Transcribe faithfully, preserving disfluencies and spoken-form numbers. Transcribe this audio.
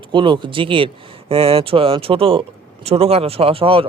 কুলুক, জিকির, ছোট ছোটোখাটো সহজ।